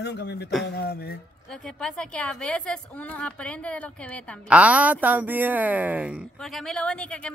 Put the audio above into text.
Nunca me ha invitado a nada a mí. Lo que pasa es que a veces uno aprende de lo que ve también. Ah, también. Porque a mí lo único que